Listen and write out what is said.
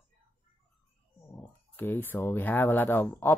Okay, so we have a lot of